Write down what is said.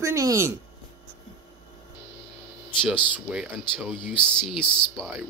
Happening? Just wait until you see Spy.